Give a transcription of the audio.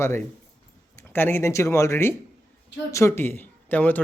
राहील, कारण की त्यांची रूम ऑलरेडी छोटी आहे, त्यामुळे थोडं.